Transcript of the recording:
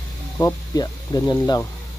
Hopya, ganyan lang.